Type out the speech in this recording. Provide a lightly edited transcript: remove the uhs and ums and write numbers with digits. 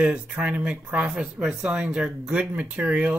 Is trying to make profits by selling their good materials.